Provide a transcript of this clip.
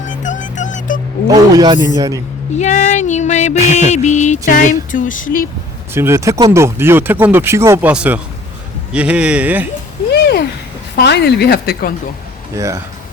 어우, yawning, yawning. Yawning, my baby, time to sleep. 지금 저희 태권도, 리오 태권도 픽업 왔어요. 예헤. Yeah. Finally, we have taekwondo. 예.